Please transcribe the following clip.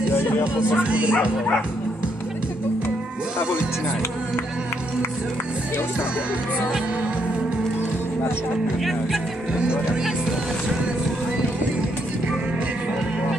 Šta voli csinálni? Lássuk a.